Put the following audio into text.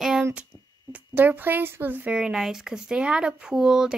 And their place was very nice because they had a pool, they